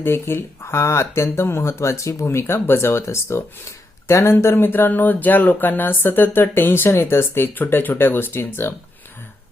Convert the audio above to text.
देखील हा अत्यंत महत्त्वाची भूमिका बजावत असतो. त्यानंतर मित्रांनो, ज्या लोकांना सतत टेन्शन येत असते छोट्या छोट्या गोष्टींचं.